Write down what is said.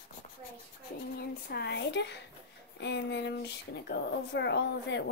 Being inside, and then I'm just gonna go over all of it.